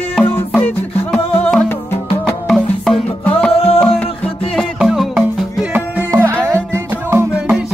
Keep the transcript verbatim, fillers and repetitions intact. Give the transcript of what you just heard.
ونسيتك خلاص، أحسن قرار خديته اللي عانيته مانيش.